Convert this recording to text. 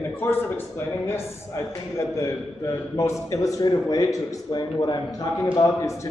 In the course of explaining this, I think that the most illustrative way to explain what I'm talking about is to